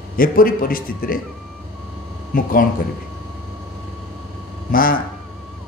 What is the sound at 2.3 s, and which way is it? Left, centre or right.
Speech, left.